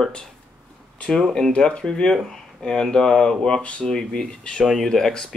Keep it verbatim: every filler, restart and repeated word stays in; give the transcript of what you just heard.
Part two in-depth review, and uh, we'll actually be showing you the X B.